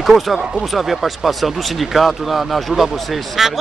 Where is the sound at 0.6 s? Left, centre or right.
Centre.